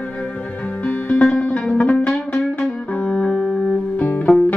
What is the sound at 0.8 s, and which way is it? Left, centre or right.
Music, left.